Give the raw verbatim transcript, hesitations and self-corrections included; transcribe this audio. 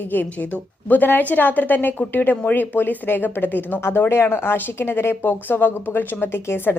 ചെയ്തു. ബുധനാഴ്ച രാത്രി തന്നെ കുട്ടിയുടെ മൊഴി പോലീസ് രേഖപ്പെടുത്തിയിരുന്നു. അതോടെയാണ് ആഷിഖിനെതിരെ പോക്സോ വകുപ്പുകൾ ചുമത്തി കേസെടുത്തത്.